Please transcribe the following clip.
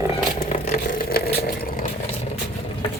(no speech)